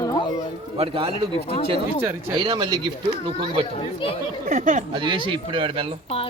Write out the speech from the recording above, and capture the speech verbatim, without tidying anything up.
వాడికి already gift ఇచ్చాను, అయినా మళ్ళీ గిఫ్ట్. నువ్వు కొంగు పట్టు, అది వేసి ఇప్పుడే వాడి మెల్ల.